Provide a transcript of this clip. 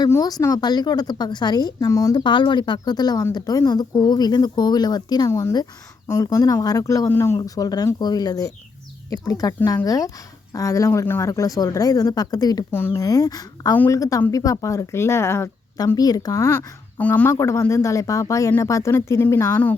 Almost நம்ம பள்ளிக்கூடத்து பக்கம், சாரி, நம்ம வந்து பால்வாடி பக்கத்தில் வந்துட்டோம். இது வந்து கோவில். இந்த கோவிலை பற்றி நாங்கள் வந்து உங்களுக்கு வந்து நான் வரக்குள்ளே வந்து நான் உங்களுக்கு சொல்கிறேன். கோவில் அது எப்படி கட்டினாங்க அதெல்லாம் உங்களுக்கு நான் வரக்குள்ளே சொல்கிறேன். இது வந்து பக்கத்து வீட்டு பொண்ணு. அவங்களுக்கு தம்பி பாப்பா இருக்குல்ல, தம்பி இருக்கான். அவங்க அம்மா கூட வந்திருந்தாலே பாப்பா என்னை பார்த்தோன்னே திரும்பி நானும்.